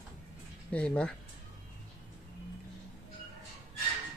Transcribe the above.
นี่เห็นไหม